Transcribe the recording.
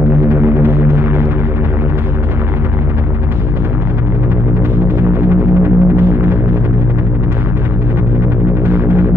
(no speech)